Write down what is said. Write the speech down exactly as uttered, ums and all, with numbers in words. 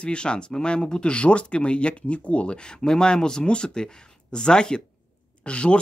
Свій шанс. Ми маємо бути жорсткими, як ніколи. Ми маємо змусити Захід жорстко.